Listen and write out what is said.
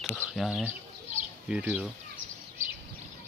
Artık yani yürüyor.